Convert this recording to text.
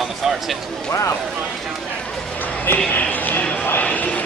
On the car too. Wow.